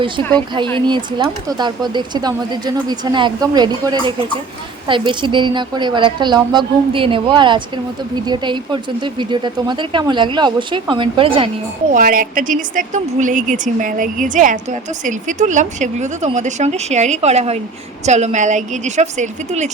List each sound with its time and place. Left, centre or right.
0.3 s a woman's voice: centre
11.9 s a woman's voice: right